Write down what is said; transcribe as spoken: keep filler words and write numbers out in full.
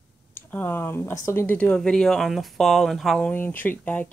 Um, I still need to do a video on the fall and Halloween treat bag.